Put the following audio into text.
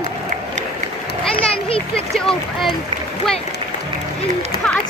And then he flicked it up and went in.